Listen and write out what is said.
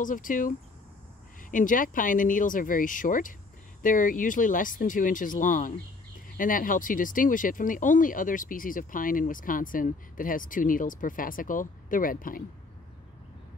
Of two. In jack pine, the needles are very short. They're usually less than 2 inches long, and that helps you distinguish it from the only other species of pine in Wisconsin that has two needles per fascicle, the red pine.